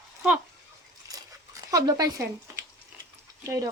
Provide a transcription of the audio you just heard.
শব্দ পাইছেন?